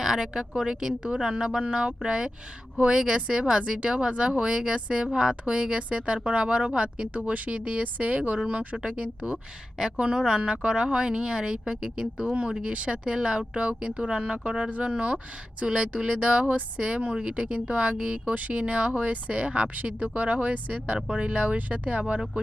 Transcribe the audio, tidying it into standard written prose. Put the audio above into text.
আর এক এক করে কিন্তু রান্নাবান্নাও প্রায় হয়ে গেছে, ভাজিটাও ভাজা হয়ে গেছে, ভাত হয়ে গেছে। তারপর আবারও ভাত কিন্তু বসিয়ে দিয়েছে। গরুর মাংসটা কিন্তু এখনও রান্না করা হয়নি। আর এই ফাঁকে কিন্তু মুরগির সাথে লাউটাও কিন্তু রান্না করার জন্য চুলায় তুলে দেওয়া হচ্ছে। মুরগিটা কিন্তু আগেই কষিয়ে নেওয়া হয়েছে, হাফ সিদ্ধ করা হয়েছে। তারপরে লাউয়ের সাথে আবারও।